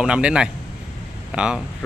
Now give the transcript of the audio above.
Năm đến nay. Đó.